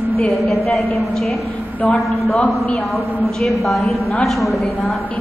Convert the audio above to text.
There, कहता है कि मुझे don't lock me out, मुझे बाहर ना छोड़ देना।